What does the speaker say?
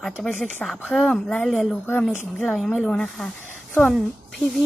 อาจจะไปศึกษาเพิ่มและเรียนรู้เพิ่มในสิ่งที่เรายังไม่รู้นะคะ ส่วนพี่